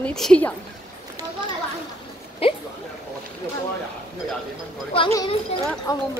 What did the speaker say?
呢啲人。我幫你玩。玩你呢啲。我冇。